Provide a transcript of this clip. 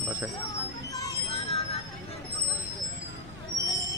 বাসায়।